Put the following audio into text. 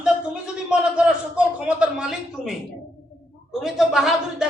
তুমি যদি মনে করো সকল ক্ষমতার মালিক তুমি, তুমি তো বাহাদুরি।